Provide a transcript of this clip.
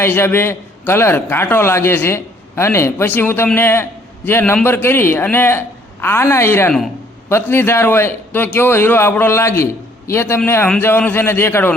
હિસાબે કલર ઘાટો લાગે છે. અને પછી હું તમને જે નંબર કરી અને આના હીરાનું પતલી ધાર હોય તો કેવો હીરો આપણો લાગે એ તમને સમજાવવાનું છે અને દેખાડવાનું.